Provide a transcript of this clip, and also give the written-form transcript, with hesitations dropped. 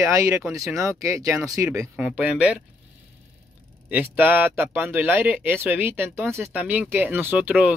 Aire acondicionado que ya no sirve. Como pueden ver, está tapando el aire. Eso evita entonces también que nosotros